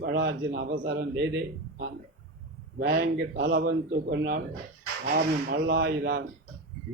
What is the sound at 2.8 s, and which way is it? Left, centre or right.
A man's voice, right.